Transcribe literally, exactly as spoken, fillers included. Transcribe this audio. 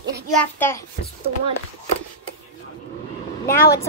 You have to, the one. Now it's